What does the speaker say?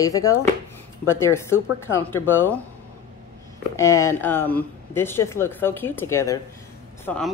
Days ago, but they're super comfortable. And this just looks so cute together. So I'm